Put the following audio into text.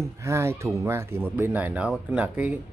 Hai thùng loa thì một bên này nó là cái.